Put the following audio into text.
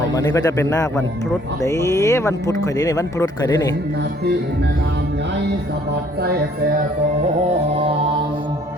อันนี้ก็จะเป็นนาควันพุธเด้วันพุธข่อยเด้นี่วันพุธข่อยเด้นี่ นาทีแม่น้ำใหญ่สะบัดใจแส่สอง